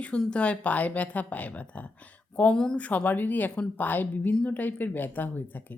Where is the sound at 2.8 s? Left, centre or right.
Left.